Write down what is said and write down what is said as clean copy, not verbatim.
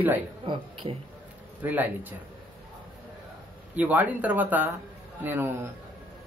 Oil. Okay. Krill oil ఇచ్చారు. ఈ వాడిన తర్వాత నేను